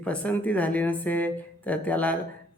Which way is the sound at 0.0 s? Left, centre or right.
Centre.